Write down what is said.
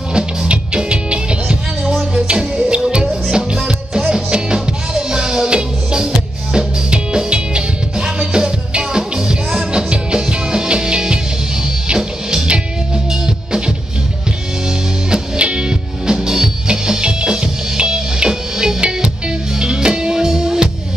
Anyone could see it with some meditation, a body mind hallucination. Got me tripping on, got me tripping on.